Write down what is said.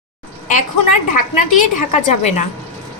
এখন আর ঢাকনা দিয়ে ঢাকা যাবে না।